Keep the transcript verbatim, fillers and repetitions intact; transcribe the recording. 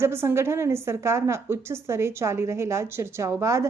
ભાજપ સંગઠન અને સરકારના ઉચ્ચ સ્તરે ચાલી રહેલા ચર્ચાઓ બાદ.